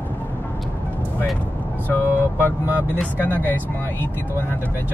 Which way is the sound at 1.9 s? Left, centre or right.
Left.